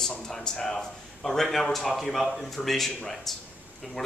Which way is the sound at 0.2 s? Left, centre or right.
Centre.